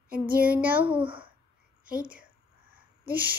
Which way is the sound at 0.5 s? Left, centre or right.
Centre.